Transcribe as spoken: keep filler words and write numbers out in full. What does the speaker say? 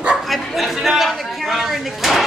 I put it on the counter in the